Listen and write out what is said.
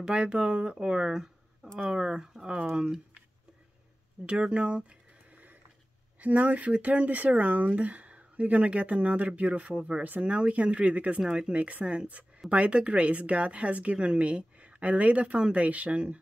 Bible or journal. Now if we turn this around, we're gonna get another beautiful verse. And now we can read because now it makes sense. By the grace God has given me, I lay the foundation.